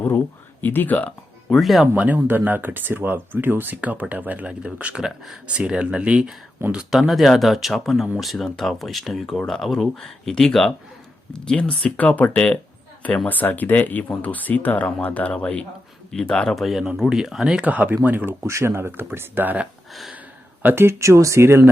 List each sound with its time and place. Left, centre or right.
0.6 s speech: left
1.5 s speech: centre
2.0 s speech: right
5.0 s speech: centre
6.6 s speech: right
7.1 s speech: centre
16.6 s speech: centre
17.7 s speech: right
18.4 s speech: right
19.9 s a sound: centre
20.6 s speech: right
20.8 s speech: right